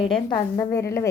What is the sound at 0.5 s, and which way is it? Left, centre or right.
Speech, left.